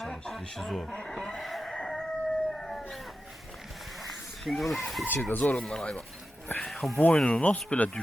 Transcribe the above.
Çalışır, işi zor. Şimdi onu İçi de zor ondan hayvan. Boynunu nasıl belə.